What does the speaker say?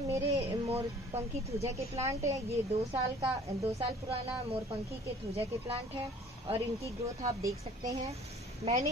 मेरे मोरपंखी थूजा के प्लांट है, ये 2 साल पुराना मोरपंखी के थूजा के प्लांट है और इनकी ग्रोथ आप देख सकते हैं। मैंने